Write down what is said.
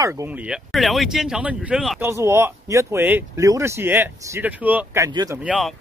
2公里。这两位坚强的女生啊，告诉我你的腿流着血，骑着车感觉怎么样？